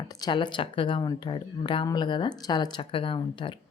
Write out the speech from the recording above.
చాలా చక్కగా ఉంటాడు. బ్రాహ్మలు కదా, చాలా చక్కగా ఉంటారు.